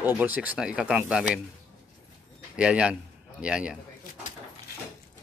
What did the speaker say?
Over 6 na ika-crank namin. Yan, yan. Yan, yan.